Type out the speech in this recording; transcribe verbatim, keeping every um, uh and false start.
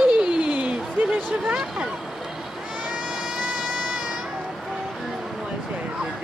C'est le cheval. Moi, j'ai un bébé.